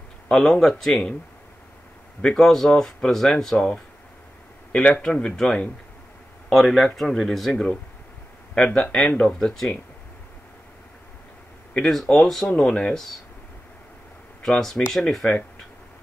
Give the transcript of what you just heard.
along a chain because of presence of electron withdrawing or electron releasing group at the end of the chain. It is also known as transmission effect.